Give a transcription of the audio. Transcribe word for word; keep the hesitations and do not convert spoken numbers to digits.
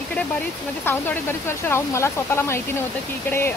इकडे बरीच म्हणजे सावंतवाडीत बरीच वर्ष राहून मला स्वतःला माहिती नव्हतं की इकडे.